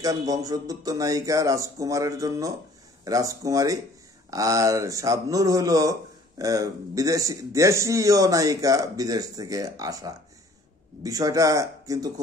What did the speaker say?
বংশোদ্ভূত নায়িকা রাজকুমারের জন্য রাজকুমারী, আর শাবনূর হলো বিদেশি দেশীয় নায়িকা, বিদেশ থেকে আসা। বিষয়টা কিন্তু খুব।